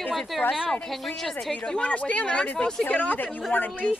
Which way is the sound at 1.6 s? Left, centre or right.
Left.